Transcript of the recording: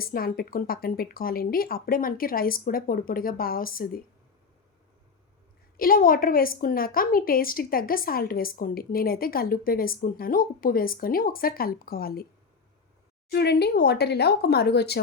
నానపెట్టుకొని పక్కన పెట్టుకోవాలండి. అప్పుడే మనకి రైస్ కూడా పొడి పొడిగా బాగా వస్తుంది. ఇలా వాటర్ వేసుకున్నాక మీ టేస్ట్కి తగ్గ సాల్ట్ వేసుకోండి. నేనైతే గల్లుప్పే వేసుకుంటున్నాను. ఉప్పు వేసుకొని ఒకసారి కలుపుకోవాలి. చూడండి, వాటర్ ఇలా ఒక మరుగు వచ్చే